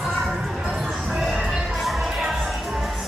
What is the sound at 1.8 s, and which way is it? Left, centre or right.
Music, centre.